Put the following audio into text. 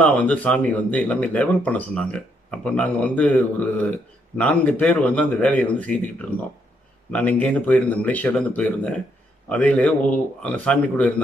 வந்து சாமி வந்து எல்லாமே லெவல் பண்ண சொன்னாங்க. அப்போ நாங்கள் வந்து ஒரு 4 பேர் வந்து அந்த வேலையை வந்து செய்துக்கிட்டு இருந்தோம். நான் இங்கேருந்து போயிருந்தேன், மலேசியாவிலேருந்து போயிருந்தேன். அதையிலே அந்த சாமி கூட இருந்த.